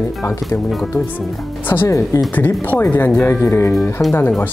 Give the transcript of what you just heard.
많기 때문인 것도 있습니다. 사실 이 dripper에 대한 이야기를 한다는 것이